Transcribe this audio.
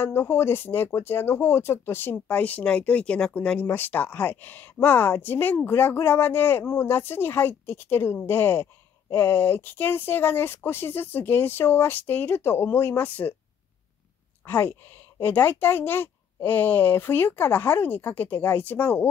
の方ですね。こちらの方をちょっと心配しないといけなくなりました。はい。まあ、地面グラグラはね、もう夏に入ってきてるんで、危険性がね、少しずつ減少はしていると思います。はい。大体ね、冬から春にかけてが一番多